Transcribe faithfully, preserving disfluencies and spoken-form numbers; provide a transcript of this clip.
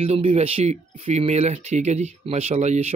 दुम भी वैशी फीमेल है, ठीक है जी, माशाल्लाह ये।